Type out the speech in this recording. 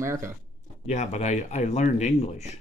America. Yeah, but I learned English.